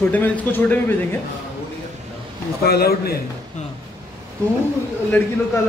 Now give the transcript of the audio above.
छोटे में, इसको छोटे में भेजेंगे, उसका अलाउड नहीं है। हाँ, तू लड़की लोग का।